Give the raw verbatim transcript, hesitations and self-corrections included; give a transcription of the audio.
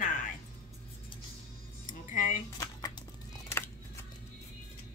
Okay.